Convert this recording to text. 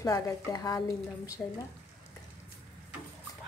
ಆಗುತ್ತೆ ಹಾಲಿಂದ ಅಂಶ ಎಲ್ಲ.